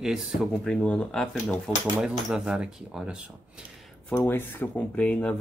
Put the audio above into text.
Esses que eu comprei no ano... Ah, perdão, faltou mais uns da Zara aqui, olha só. Foram esses que eu comprei na